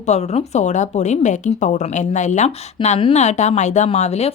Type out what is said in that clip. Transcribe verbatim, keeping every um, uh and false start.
പൗഡറും സോഡാ പൊടിയും ബേക്കിംഗ് പൗഡറും എന്നെല്ലാം നന്നായിട്ട് ആ മൈദ മാവിൽ.